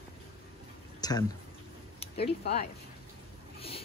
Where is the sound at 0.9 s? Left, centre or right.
Centre.